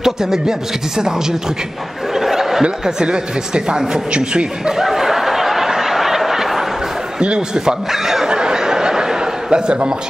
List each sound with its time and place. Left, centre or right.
0.0 s speech: centre
2.1 s snicker: centre
3.1 s speech: right
4.7 s a sound: centre
7.2 s speech: right
7.9 s speech: centre
8.3 s a sound: right